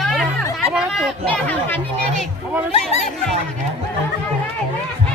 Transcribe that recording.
เพราะว่ามันตรวจ แม่ทำกันนี่แม่เด็ก